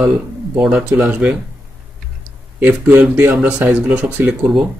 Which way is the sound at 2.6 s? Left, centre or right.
Right.